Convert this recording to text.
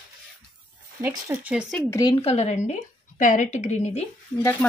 Next వచ్చేసి green colour అండి, parrot green. ఇది ఇందాక.